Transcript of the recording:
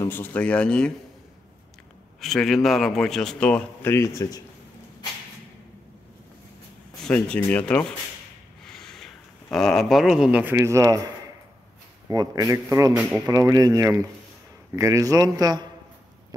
Состоянии. Ширина рабочая 130 сантиметров. Оборудована фреза вот электронным управлением горизонта.